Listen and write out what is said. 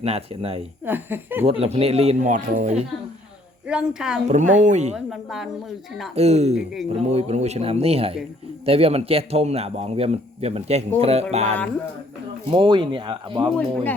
ណាធាណៃរត់លភ្នែកលៀនមាត់ហើយ ឡើងថា 6 มันបានមួយឆ្នាំ អឺ6ឆ្នាំនេះហើយតែវាមិនចេះធំណាបងវាមិនចេះកង្ក្រឹកបានមួយនេះអាបងមួយ។